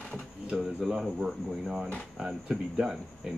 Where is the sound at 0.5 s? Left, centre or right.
Centre.